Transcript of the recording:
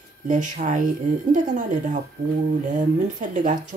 ለሻይ፣ እንደገና ለዳቦ፣ ለምንፈልጋቸው።